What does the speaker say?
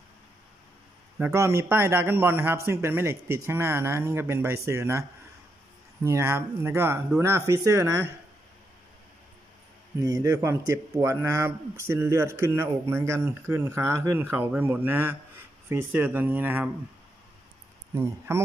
แล้วก็มีป้ายดราก้อนบอลนะครับ ซึ่งเป็นแม่เหล็กติดข้างหน้านะ นี่ก็เป็นใบ cer นะ นี่นะครับ แล้วก็ดูหน้าฟรีเซอร์นะ นี่ด้วยความเจ็บปวดนะครับ เส้นเลือดขึ้นหน้าอกเหมือนกันขึ้นขาขึ้นเข่าไปหมดนะฮะฟรีเซอร์ตัวนี้นะครับ นี่ทำ